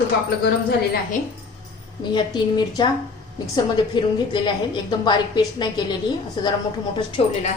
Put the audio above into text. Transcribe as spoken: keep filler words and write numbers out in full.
तूप आपलं गरम झालेलं आहे. मी ह्या तीन मिरच्या मिक्सरमध्ये फिरून घेतलेल्या आहेत. एकदम बारीक पेस्ट नाही केलेली, असं जरा मोठं मोठंच ठेवलेलं आहे.